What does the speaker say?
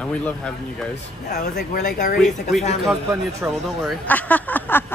And we love having you guys. Yeah, I was like, we're like already, it's like a family. We caused plenty of trouble, don't worry.